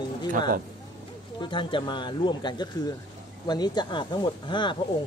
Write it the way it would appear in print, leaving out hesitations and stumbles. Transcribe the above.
ที่ว่า ครับผม ที่ท่านจะมาร่วมกันก็คือ วันนี้จะอาบทั้งหมด 5 พระองค์